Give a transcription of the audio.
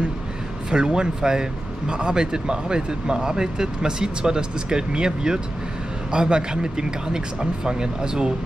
Verloren, weil man arbeitet, man arbeitet, man arbeitet. Man sieht zwar, dass das Geld mehr wird, aber man kann mit dem gar nichts anfangen. Also.